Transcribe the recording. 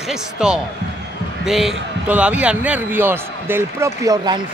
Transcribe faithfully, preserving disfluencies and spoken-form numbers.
Gesto de todavía nervios del propio Rancés.